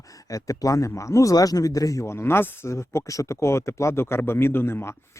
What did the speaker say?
тепла нема. Ну, залежно від регіону. У нас поки що такого тепла до карбаміду нема.